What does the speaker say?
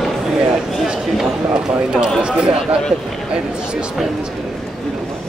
Yeah, I know. I had to suspend this guy. You know what?